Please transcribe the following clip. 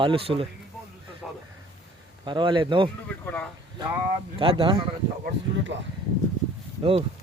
పాలుసులు పర్వాలేదు. నువ్వు కాదా? నువ్వు.